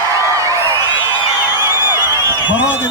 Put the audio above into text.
ಬರೋದಿಲ್ಲ.